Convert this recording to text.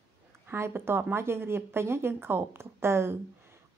ហើយបន្ទាប់មកយើងរៀបពេញយើងគ្របទុកទៅ។